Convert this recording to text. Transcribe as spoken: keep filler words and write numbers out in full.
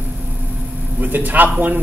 With the top one.